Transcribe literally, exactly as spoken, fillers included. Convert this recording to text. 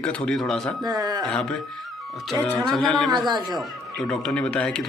दिक्कत हो रही है थोड़ा सा यहाँ पे चल, चलने में, तो डॉक्टर ने बताया कि।